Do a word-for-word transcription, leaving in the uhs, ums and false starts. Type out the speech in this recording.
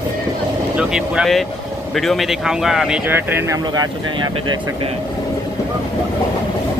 जो कि पूरा वीडियो में दिखाऊंगा। अभी जो है ट्रेन में हम लोग आ चुके हैं, यहाँ पे देख सकते हैं।